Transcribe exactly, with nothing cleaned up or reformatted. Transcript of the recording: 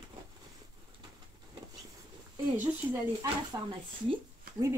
Et je suis allée à la pharmacie. Oui,